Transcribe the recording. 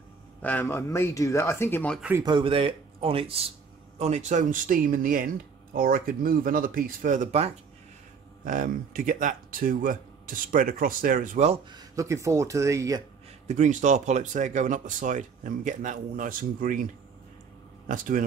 I may do that. I think it might creep over there on its own steam in the end, or I could move another piece further back to get that to spread across there as well. Looking forward to the green star polyps there going up the side and getting that all nice and green. That's doing